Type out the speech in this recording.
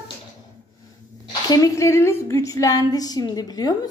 Kemikleriniz güçlendi şimdi, biliyor musunuz?